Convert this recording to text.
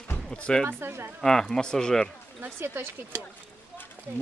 Оце. Масажер. А, масажер. На всі точки тіла.